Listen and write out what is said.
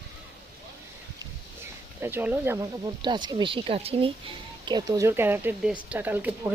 তাই চলো, জামা কাপড়টা আজকে বেশি কাচিনি, তোজোর ক্যারাটের ড্রেসটা কালকে পরে।